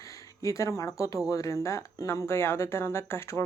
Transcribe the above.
ಈ ಥರ ಮಾಡ್ಕೋತ ಹೋಗೋದ್ರಿಂದ ನಮ್ಗೆ ಯಾವುದೇ ಥರದ ಕಷ್ಟಗಳು.